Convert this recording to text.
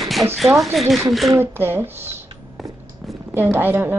I still have to do something with this, and I don't know.